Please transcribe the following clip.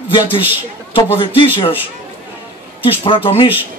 Δια της τοποθετήσεως της προτομής.